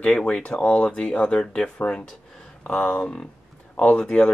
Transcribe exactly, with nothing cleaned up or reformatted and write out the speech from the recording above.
Gateway to all of the other different, um, all of the other